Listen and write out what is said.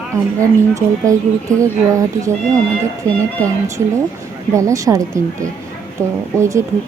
আমরা নিউ জলপাইগুড়ি থেকে গুয়াহাটি যাব। আমাদের ট্রেনের টাইম ছিল বেলা 3:30। তো ওই যে।